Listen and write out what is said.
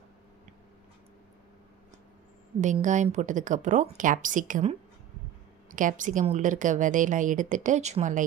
வெங்காயம் போட்டதுக்கப்புறம் கேப்சிகம் உள்ளே இருக்க விதையெல்லாம் எடுத்துட்டு சும்மா.